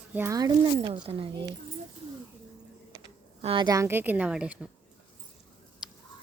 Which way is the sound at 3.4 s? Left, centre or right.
Right.